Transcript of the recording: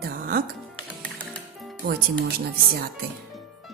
Так. Потім можна взяти.